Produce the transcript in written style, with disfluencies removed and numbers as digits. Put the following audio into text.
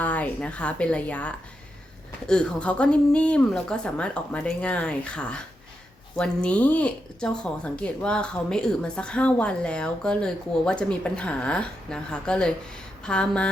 นะคะ เป็นระยะ อึของเขาก็นิ่มๆ แล้วก็สามารถออกมาได้ง่ายค่ะ วันนี้เจ้าของสังเกตว่าเขาไม่อึมาสัก 5 วันแล้ว ก็เลยกลัวว่าจะมีปัญหานะคะ ก็เลยพามา